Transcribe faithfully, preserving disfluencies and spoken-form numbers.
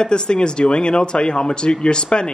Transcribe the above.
This thing is doing, and it'll tell you how much you're spending.